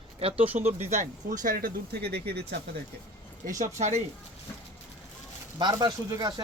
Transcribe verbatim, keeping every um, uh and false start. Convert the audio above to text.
এত সুন্দর ডিজাইন, ফুল শাড়িটা দূর থেকে দেখিয়ে দিচ্ছে আপনাদেরকে। এইসব শাড়ি বারবার সুযোগ আসে।